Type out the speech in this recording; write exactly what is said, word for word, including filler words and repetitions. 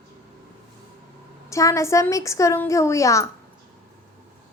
छान असं मिक्स करून घेऊया.